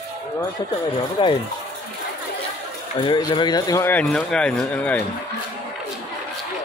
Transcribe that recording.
Orang cakap tadi apa kain? Dia bagi nak tengok kain, tengok kain, tengok kain.